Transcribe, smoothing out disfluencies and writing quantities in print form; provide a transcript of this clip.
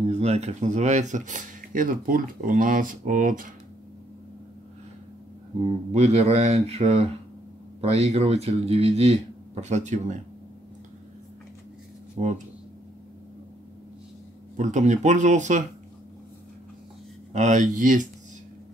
Не знаю, как называется. Этот пульт у нас от... Были раньше проигрыватель DVD портативные. Вот. Пультом не пользовался. А есть.